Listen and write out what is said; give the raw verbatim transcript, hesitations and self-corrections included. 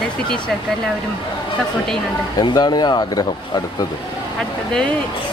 ടീച്ചർക്ക് എല്ലാവരും സപ്പോർട്ട് ചെയ്യുന്നുണ്ട്. എന്താണ് ആഗ്രഹം അടുത്തത്? അടുത്തത്.